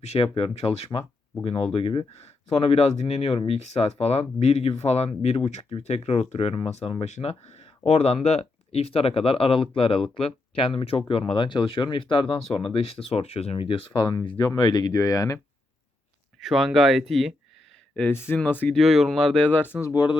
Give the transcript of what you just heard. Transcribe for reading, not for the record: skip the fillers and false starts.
Bir şey yapıyorum, çalışma. Bugün olduğu gibi. Sonra biraz dinleniyorum 1-2 saat falan. 1 gibi falan, 1.30 gibi tekrar oturuyorum masanın başına. Oradan da iftara kadar aralıklı aralıklı kendimi çok yormadan çalışıyorum. İftardan sonra da işte soru çözüm videosu falan izliyorum. Öyle gidiyor yani. Şu an gayet iyi. Sizin nasıl gidiyor yorumlarda yazarsınız. Bu arada